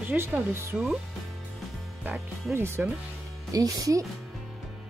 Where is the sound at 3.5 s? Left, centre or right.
Right.